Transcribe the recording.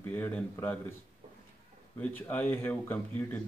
B.Ed in progress, which I have completed.